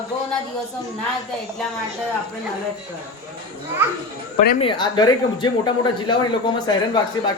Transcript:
અગાઉના દિવસો ના હતા એટલા માટે આપણે અલર્ટ કરે. પણ એમ નહીં, આ દરેક જે મોટા મોટા જિલ્લા હોય ને એ લોકોમાં સાયરન વાગશે. બાકી.